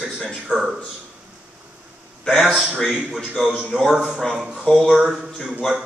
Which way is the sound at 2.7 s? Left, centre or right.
Centre.